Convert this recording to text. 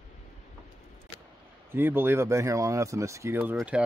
Can you believe I've been here long enough the mosquitoes are attacking?